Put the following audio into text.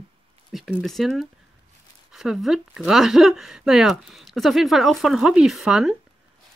Ich bin ein bisschen verwirrt gerade. Naja, ist auf jeden Fall auch von Hobby Fun.